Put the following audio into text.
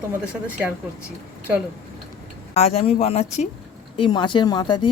তোমাদের সাথে শেয়ার করছি। চলো, আজ আমি বানাচ্ছি এই মাছের মাথা দিয়ে।